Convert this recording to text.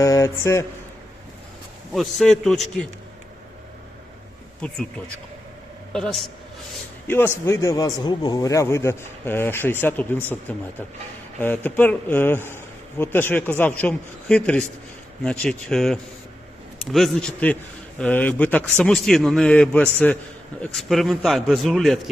Це ось з цієї точки по цю точку. Раз. І у вас, грубо говоря, вийде 61 сантиметр. Тепер, от те, що я казав, в чому хитрість, значить, визначити, якби так самостійно, не без експериментально, без рулетки.